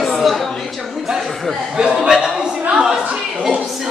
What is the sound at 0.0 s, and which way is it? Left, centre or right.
Chatter, centre.